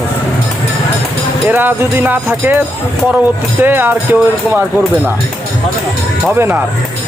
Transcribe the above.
এরা যদি না থাকে পরবর্তীতে আর কেউ এরকম আর করবে না, হবে না আর।